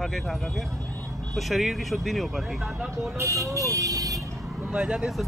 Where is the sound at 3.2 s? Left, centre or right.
Right.